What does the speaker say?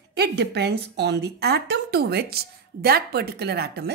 It depends on the atom to which that particular atom